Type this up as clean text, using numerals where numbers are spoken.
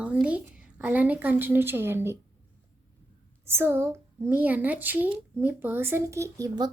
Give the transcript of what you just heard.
బాగుంది, అలానే కంటిన్యూ చేయండి. సో మీ ఎనర్జీ మీ పర్సన్కి.